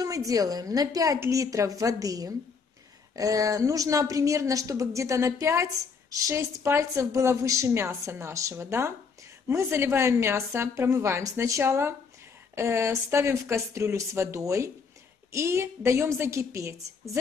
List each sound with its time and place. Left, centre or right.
0.0 s a woman's voice: right